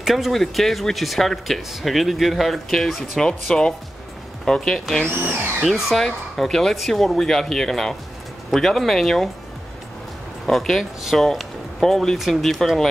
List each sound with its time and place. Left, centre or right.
0.0 s speech: centre
5.0 s speech: right
5.6 s speech: centre
10.4 s speech: centre